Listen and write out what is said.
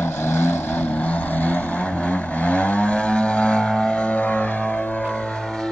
(no speech)